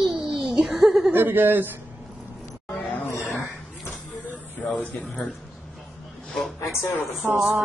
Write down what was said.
Later, guys. You're always getting hurt. Well, X out of the full.